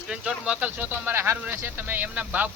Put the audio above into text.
Screenshot મોકલશો તો અમારે સારું રહેશે. તમે એમના ભાવ.